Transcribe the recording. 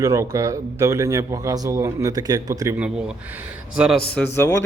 Регулювання. Давлення показувало не таке, як потрібно було. Зараз заводимо.